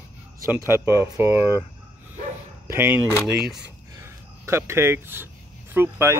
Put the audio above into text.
Some type of for pain relief, cupcakes, fruit bites.